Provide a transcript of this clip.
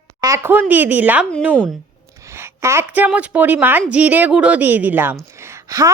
এখন দিয়ে দিলাম নুন, 1 চামচ পরিমাণ জিরে গুঁড়ো দিয়ে দিলাম। হাফ।